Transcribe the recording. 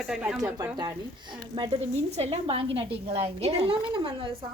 பச்சை பட்டாணி. மற்றது மின்ஸ் எல்லாம் வாங்கி நட்டீங்களா இங்க? இதெல்லாமே நம்ம அந்த.